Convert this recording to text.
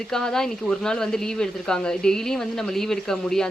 இதுக்காக தான் இன்னைக்கு ஒரு நாள் வந்து லீவ் எடுத்திருக்காங்க. டெய்லியும் வந்து நம்ம லீவ் எடுக்க முடியாது.